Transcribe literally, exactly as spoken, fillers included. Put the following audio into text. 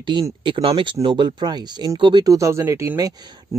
Economics Nobel Prize, इनको भी दो हज़ार अठारह में।